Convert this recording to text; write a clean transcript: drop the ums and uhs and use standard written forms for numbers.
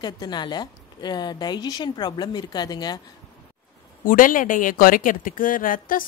இருக்கிறதுனால digestion problem இருக்காதுங்க. உடல் எடையை குறைக்கிறதுக்கு ரத்த